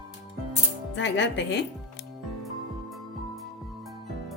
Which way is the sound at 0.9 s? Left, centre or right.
Left.